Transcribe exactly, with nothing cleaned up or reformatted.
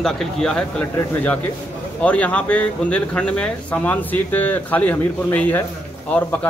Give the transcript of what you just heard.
दाखिल किया है कलेक्ट्रेट में जाके, और यहाँ पे बुंदेलखंड में सामान्य सीट खाली हमीरपुर में ही है और बका।